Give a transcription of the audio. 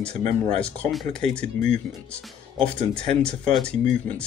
To memorize complicated movements, often 10 to 30 movements.